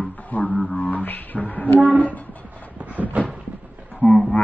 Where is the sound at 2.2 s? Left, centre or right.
Left.